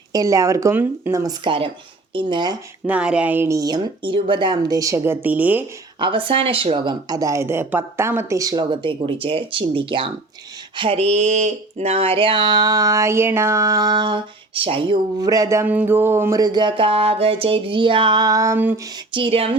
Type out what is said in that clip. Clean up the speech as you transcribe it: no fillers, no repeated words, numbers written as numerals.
എല്ലാവർക്കും നമസ്കാരം. ഇന്ന് നാരായണീയം 20-ാം ദശകത്തിലെ അവസാന ശ്ലോകം, അതായത് 10-ാമത്തെ ശ്ലോകത്തെക്കുറിച്ച് ചിന്തിക്കാം. ഹരേ നാരായണ ശയുവ്രതം ഗോമൃഗകാകചര്യാം ചിരം.